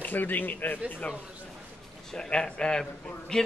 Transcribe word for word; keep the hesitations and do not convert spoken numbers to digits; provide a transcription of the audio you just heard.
Including, uh, you know, uh, uh,